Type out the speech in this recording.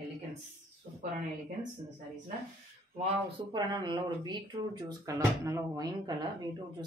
Elegance, சூப்பரான elegance இந்த சாரீஸில். வாவ், சூப்பரான நல்ல ஒரு beetroot juice colour, நல்ல wine colour, beetroot juice.